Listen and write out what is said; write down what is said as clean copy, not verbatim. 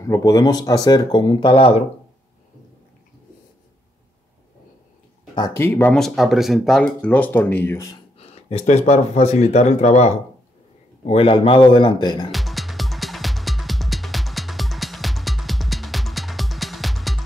Lo podemos hacer con un taladro. Aquí vamos a presentar los tornillos. Esto es para facilitar el trabajo o el armado de la antena.